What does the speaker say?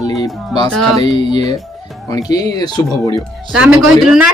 ବାସ୍ ଖାଲି ଇଏ କଣ କି ଶୁଭ ପଡିବ। ତ ଆମେ କହିଥିଲୁ ନା।